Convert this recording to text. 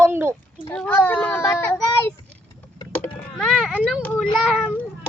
Ang do. Shout out sa mga bata, guys. Ma, anong ulam?